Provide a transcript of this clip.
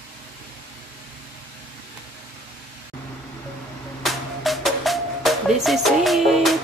This is it.